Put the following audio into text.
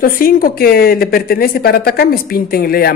5 que le pertenece para Atacames, píntenle a